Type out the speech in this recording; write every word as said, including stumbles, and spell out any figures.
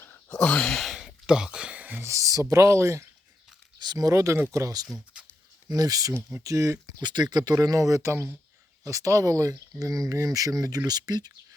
Ой, так, собрали смородину красну. Не всю. Ті кусти, які нові там оставили, він їм ще в неділю спіть.